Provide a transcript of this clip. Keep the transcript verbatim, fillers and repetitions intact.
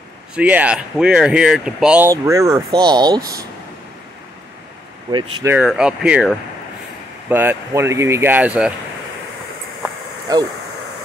So yeah, we are here at the Bald River Falls, which they're up here, but wanted to give you guys a, oh,